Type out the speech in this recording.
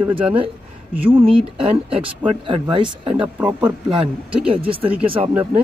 हुए जाना है। You need an expert advice and a proper plan, ठीक है। जिस तरीके से आपने अपने।